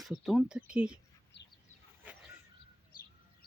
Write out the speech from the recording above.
Тут он такий.